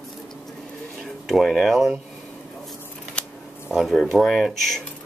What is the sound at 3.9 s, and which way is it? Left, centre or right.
Speech, centre.